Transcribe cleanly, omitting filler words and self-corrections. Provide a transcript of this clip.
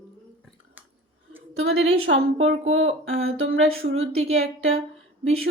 তোমাদের এই সম্পর্ক, তোমরা শুরুর দিকে একটা ভীষণ।